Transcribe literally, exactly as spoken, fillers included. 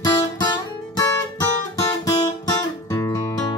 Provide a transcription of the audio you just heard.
(no speech)